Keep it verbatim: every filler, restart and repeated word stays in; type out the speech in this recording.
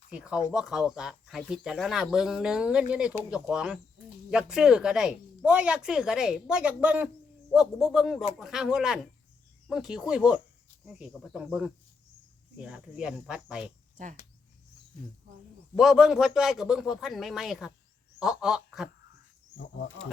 สิเข้าบ่เข้าก็ให้พิจารณาเบิ่งหนึ่งเงินอยู่ในถุงเจ้าของ อยากซื้อก็ได้บ่อยากซื้อก็ได้บ่อยากเบิ่งว่ากูบ่เบิ่งดอกห้าหัวล้าน มึงขี้คุยโพดจังซี่ก็บ่ต้องเบิ่ง สิล่ะเรียนพัดไป จ้ะ บ่เบิ่งพอจ้อยก็เบิ่งพอพันธุ์ใหม่ๆครับอ้อๆครับ อ้อๆ